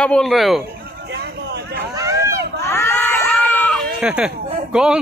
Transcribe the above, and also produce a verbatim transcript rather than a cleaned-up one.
बोल रहे हो? कौन?